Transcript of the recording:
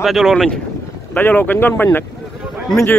Dajaloo nañ fi, dajaloo gañ doon bañ nag. Mi ngi.